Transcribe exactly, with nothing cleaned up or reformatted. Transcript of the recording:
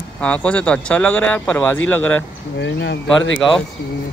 आंखों से तो अच्छा लग रहा है यार, परवाजी लग रहा है। पर दिखाओ।